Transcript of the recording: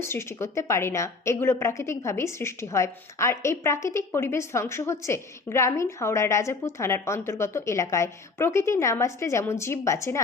সৃষ্টি করতে পারে না, এগুলো প্রাকৃতিকভাবেই সৃষ্টি হয়। আর এই প্রাকৃতিক পরিবেশ ধ্বংস হচ্ছে গ্রামীণ হাওড়ার রাজাপুর থানার অন্তর্গত এলাকায়। প্রকৃতি না বাঁচলে যেমন জীব বাঁচে না।